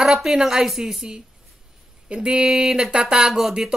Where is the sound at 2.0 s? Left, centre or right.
Right.